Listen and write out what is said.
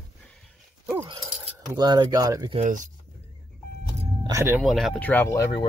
Whew. I'm glad I got it because I didn't want to have to travel everywhere.